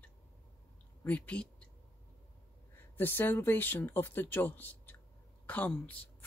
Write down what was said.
Repeat. The salvation of the just comes.